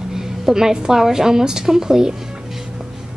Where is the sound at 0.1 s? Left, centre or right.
Centre.